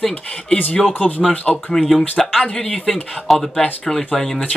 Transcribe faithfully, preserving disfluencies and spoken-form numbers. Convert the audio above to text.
Think is your club's most upcoming youngster, and who do you think are the best currently playing in the